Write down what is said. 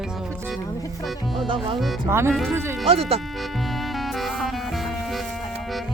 나 마음에 마음에 흐트러져 있네. 아, 됐다.